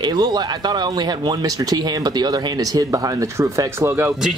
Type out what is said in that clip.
It looked like I thought I only had one Mr. T hand, but the other hand is hid behind the TrueFX logo. Did